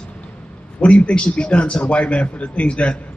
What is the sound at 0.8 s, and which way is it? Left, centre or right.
A man's voice, left.